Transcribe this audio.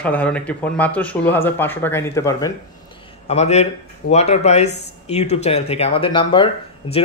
সাধারণ একটি ফোন, মাত্র 16,500 টাকায় নিতে পারবেন আমাদের water price YouTube channel থেকে। আমাদের নাম্বার।